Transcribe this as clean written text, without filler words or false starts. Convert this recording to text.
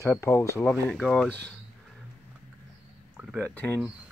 Tadpoles are loving it, guys. Got about 10.